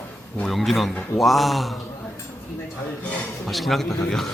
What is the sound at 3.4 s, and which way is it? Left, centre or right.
Speech, centre.